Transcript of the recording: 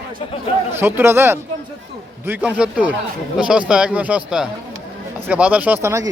70,000, 2 কম 70। তো সস্তা, একদম সস্তা। আজকে বাজার সস্তা নাকি?